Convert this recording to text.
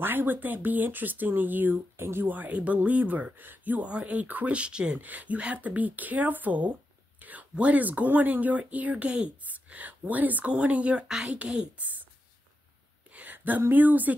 Why would that be interesting to you? And you are a believer. You are a Christian. You have to be careful what is going in your ear gates. What is going in your eye gates. The music.